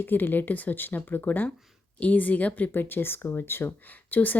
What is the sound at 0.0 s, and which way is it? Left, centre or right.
Speech, left.